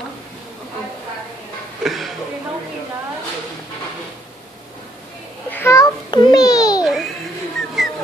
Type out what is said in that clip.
Help me, Dad. Help me.